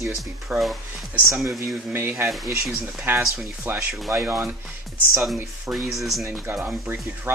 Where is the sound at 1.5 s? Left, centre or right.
Right.